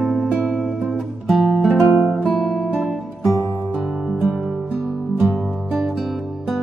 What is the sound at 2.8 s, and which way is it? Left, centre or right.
Music, centre.